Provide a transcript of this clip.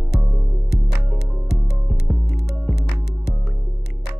(no speech)